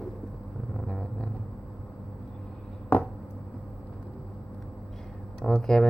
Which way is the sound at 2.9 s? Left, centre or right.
Left.